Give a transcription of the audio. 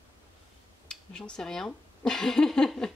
J'en sais rien.